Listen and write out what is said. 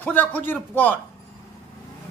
খোঁজাখুঁজির পর।